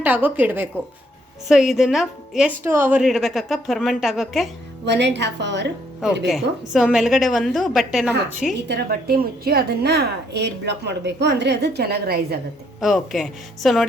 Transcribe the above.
ಆಗೋಕೆ ಇಡಬೇಕು. ಸೊ ಇದನ್ನು ಎಷ್ಟು ಅವರ್ ಇಡಬೇಕಕ್ಕ ಫರ್ಮೆಂಟ್ ಆಗೋಕ್ಕೆ? 1.5 hour. Okay, so ಮೇಲ್ಗಡೆ ಒಂದು ಬಟ್ಟೆನ ಮುಚ್ಚಿ. ಈ ತರ ಬಟ್ಟೆ ಮುಚ್ಚಿ ಅದನ್ನ ಏರ್ ಬ್ಲಾಕ್ ಮಾಡಬೇಕು. ಅಂದ್ರೆ ಅದು ಚೆನ್ನಾಗಿ ರೈಸ್ ಆಗುತ್ತೆ. ಓಕೆ, ಸೊ ನೋಡಿ.